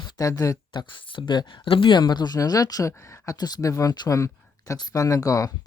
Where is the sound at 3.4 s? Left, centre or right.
Left.